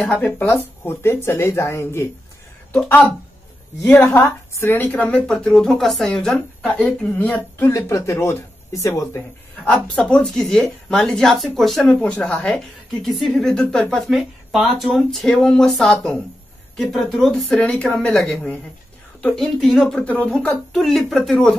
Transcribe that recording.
यहाँ पे प्लस होते चले जाएंगे। तो अब ये रहा श्रेणी क्रम में प्रतिरोधों का संयोजन का एक नियत तुल्य प्रतिरोध, इसे बोलते हैं। अब सपोज कीजिए, मान लीजिए आपसे क्वेश्चन में पूछ रहा है कि किसी भी विद्युत परिपथ में 5 ओम, 6 ओम व 7 ओम के प्रतिरोध श्रेणी क्रम में लगे हुए हैं, तो इन तीनों प्रतिरोधों का तुल्य प्रतिरोध।